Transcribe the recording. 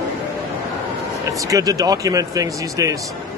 It's good to document things these days.